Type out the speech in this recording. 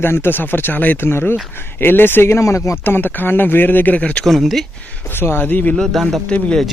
దానితో సఫర్ చాలా అవుతున్నారు. వెళ్ళేసేగిన మనకు మొత్తం అంత కాండం వేరే దగ్గర ఖర్చుకొని ఉంది. సో అది వీళ్ళు దాని తప్పితే.